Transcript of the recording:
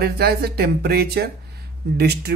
It as a temperature distribution.